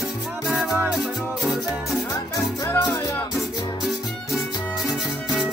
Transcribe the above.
Ya me voy para no volver. Ya te espero, bella mujer.